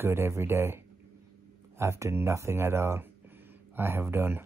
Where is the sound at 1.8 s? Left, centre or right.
Centre.